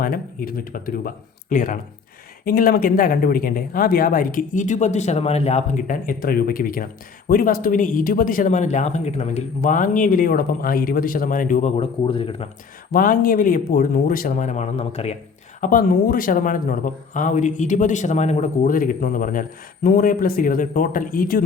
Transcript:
210 രൂപ. ക്ലിയർ ആണ്. എങ്കിൽ നമുക്ക് എന്താ കണ്ടുപിടിക്കേണ്ടത്? ആ വ്യാപാരിക്ക് 20% ലാഭം കിട്ടാൻ എത്ര രൂപയ്ക്ക് വിൽക്കണം? ഒരു വസ്തുവിന് 20% ലാഭം കിട്ടണമെങ്കിൽ വാങ്ങിയ വിലയോടൊപ്പം ആ 20% രൂപ കൂടെ കൂടുതൽ കിട്ടണം. വാങ്ങിയ വില എപ്പോഴും 100 ശതമാനമാണെന്ന് നമുക്കറിയാം. അപ്പോൾ ആ 100 ശതമാനത്തിനോടൊപ്പം ആ ഒരു 20% കൂടെ കൂടുതൽ കിട്ടണമെന്ന് പറഞ്ഞാൽ 100 പ്ലസ് 20 ടോട്ടൽ.